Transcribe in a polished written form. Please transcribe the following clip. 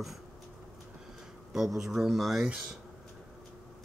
Bubbles real nice.